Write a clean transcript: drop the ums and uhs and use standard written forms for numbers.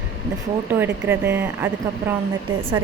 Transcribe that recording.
இந்த ஃபோட்டோ எடுக்கிறது, அதுக்கப்புறம் வந்துட்டு சாரி.